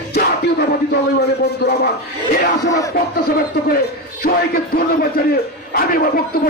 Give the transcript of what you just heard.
জাতীয়তাবাদী দল বন্ধুরা আমার, এই আশাবাদ প্রত্যাশা ব্যক্ত করে সবাইকে ধন্যবাদ জানিয়ে আমি আমার বক্তব্য।